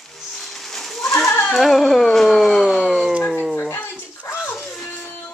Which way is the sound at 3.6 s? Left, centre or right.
Left.